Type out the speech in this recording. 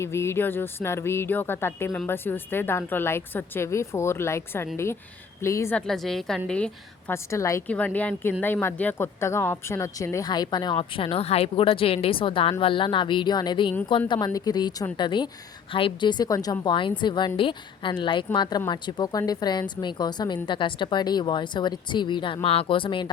ఈ వీడియో చూస్తున్నారు, వీడియో ఒక 30 మెంబర్స్ చూస్తే దాంట్లో లైక్స్ వచ్చేవి 4 లైక్స్ అండి. ప్లీజ్ అట్లా చేయకండి, ఫస్ట్ లైక్ ఇవ్వండి. అండ్ కింద ఈ మధ్య కొత్తగా ఆప్షన్ వచ్చింది, హైప్ అనే ఆప్షన్, హైప్ కూడా చేయండి. సో దానివల్ల నా వీడియో అనేది ఇంకొంతమందికి రీచ్ ఉంటుంది. హైప్ చేసి కొంచెం పాయింట్స్ ఇవ్వండి. అండ్ లైక్ మాత్రం మర్చిపోకండి ఫ్రెండ్స్. మీకోసం ఇంత కష్టపడి వాయిస్ ఓవర్ ఇచ్చి వీడియో మా కోసం ఏంటి.